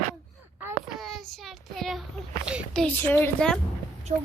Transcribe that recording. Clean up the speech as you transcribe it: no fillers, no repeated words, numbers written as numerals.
Arkadaşlar, telefon düşürdüm. Çok.